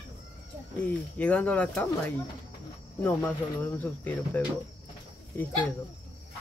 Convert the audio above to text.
Y llegando a la cama y no más solo un suspiro pegó y quedó.